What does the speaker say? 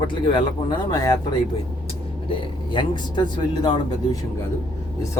హాస్పిటల్కి వెళ్ళకుండానే మా యాత్ర అయిపోయింది. అంటే యంగ్స్టర్స్ వెళ్ళి రావడం పెద్ద విషయం కాదు.